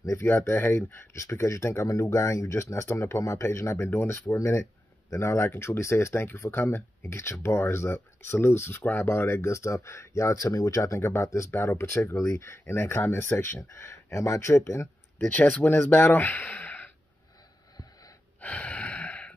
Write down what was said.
And if you're out there hating just because you think I'm a new guy and you just not stumbling upon my page and I've been doing this for a minute, then all I can truly say is thank you for coming and get your bars up. Salute, subscribe, all of that good stuff. Y'all tell me what y'all think about this battle, particularly in that comment section. Am I tripping? Did Chess win this battle?